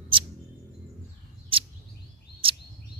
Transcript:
(no speech)